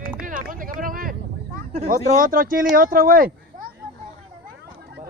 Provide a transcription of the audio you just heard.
Otro, otro, Chili, otro, güey.